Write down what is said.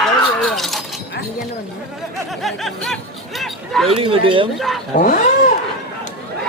ఎడికి పెట్టు.